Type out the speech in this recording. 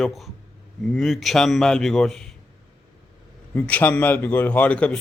Yok. Mükemmel bir gol. Mükemmel bir gol. Harika bir